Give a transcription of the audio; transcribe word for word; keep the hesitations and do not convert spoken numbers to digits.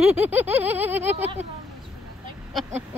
Well, that run was for nothing.